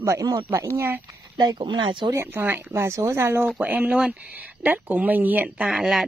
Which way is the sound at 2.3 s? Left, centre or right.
Right.